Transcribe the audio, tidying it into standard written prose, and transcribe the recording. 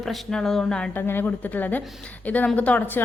പ്രശ്നമുള്ളത് കൊണ്ടാണ് കേട്ടോ അങ്ങനെ കൊടുത്തിട്ടുള്ളത്. ഇത് നമുക്ക് തുടച്ച്.